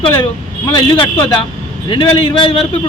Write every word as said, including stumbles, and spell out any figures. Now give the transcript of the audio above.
కట్టుకోలేరు, మళ్ళీ ఇల్లు కట్టుకోద్దా? రెండు వేల ఇరవై ఐదు వరకు ఇప్పుడు.